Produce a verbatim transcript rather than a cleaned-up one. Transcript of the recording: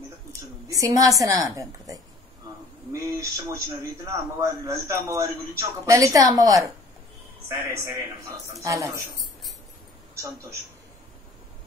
మీద కూర్చుని ఉంది. సింహాసన అలంకృత. మీ ఇష్టం వచ్చిన రీతిన అమ్మవారి, లలిత అమ్మవారి గురించి ఒక లలిత అమ్మవారు. సరే సరేనమ్మా. అలాగే. సంతోషం సంతోషం.